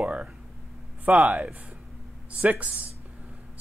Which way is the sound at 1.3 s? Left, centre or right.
Right.